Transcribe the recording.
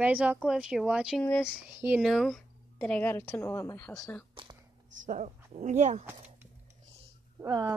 Rizaqua, if you're watching this, you know that I got a tunnel at my house now. So, yeah.